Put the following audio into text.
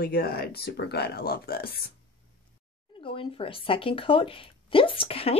Good, super good. I love this. I'm gonna go in for a second coat. This kind